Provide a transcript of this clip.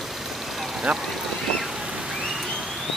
Ja.